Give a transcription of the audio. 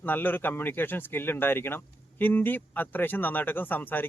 നല്ലൊരു communication skill ഉണ്ടായിരിക്കണം. ഹിന്ദി അത്യാവശ്യം നന്നായിട്ടൊക്കെ സംസാരിക്കാൻ.